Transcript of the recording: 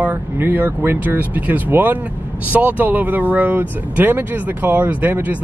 New York winters because one, salt all over the roads, damages the cars, damages